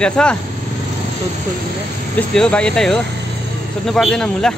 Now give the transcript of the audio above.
छ। त्यस्तै हो भाइ, यतै हो, सोध्नु पर्दैन मुला।